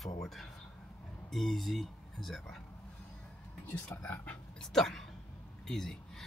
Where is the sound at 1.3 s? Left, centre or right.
Centre.